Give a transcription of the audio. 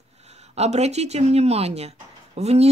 Обратите внимание, внизу.